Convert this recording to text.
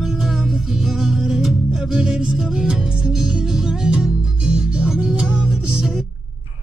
In love with your body. Every day discovering something brand new. I'm in love with the shape.